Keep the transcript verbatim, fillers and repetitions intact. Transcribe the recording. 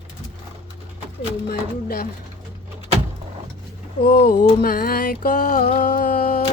Oh my Ruda. Oh my God.